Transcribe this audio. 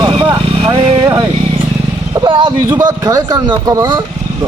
અરે હે. હવે આ બીજું વાત ખરેખર નકમ, હા.